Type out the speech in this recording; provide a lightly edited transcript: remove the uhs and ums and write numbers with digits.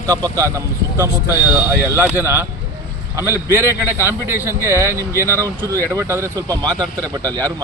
ಅಕ್ಕಪಕ್ಕ ನಮ್ಮ ಸುತ್ತಮುತ್ತ ಎಲ್ಲ ಜನ. ಆಮೇಲೆ ಬೇರೆ ಕಡೆ ಕಾಂಪಿಟೇಷನ್ಗೆ ನಿಮ್ಗೆ ಏನಾರ ಒಂಚೂರು ಎಡವಟ್ಟಾದ್ರೆ ಸ್ವಲ್ಪ ಮಾತಾಡ್ತಾರೆ, ಬಟ್ ಅಲ್ಲಿ ಯಾರು.